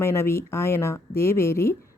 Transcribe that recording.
ఆయన దేవేరి.